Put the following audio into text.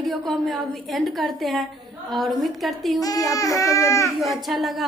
Video को हम अब एंड करते हैं और उम्मीद करती हूँ कि आप लोग को ये वीडियो अच्छा लगा।